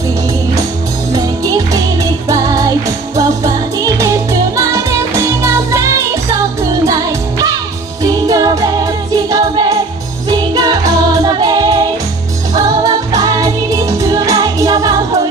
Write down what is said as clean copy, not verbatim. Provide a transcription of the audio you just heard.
Make it feel right. What fun it is to ride and sing a sleigh song tonight. Hey! Jingle bell, jingle bell, jingle all the way. Oh, what fun it is to ride in a one.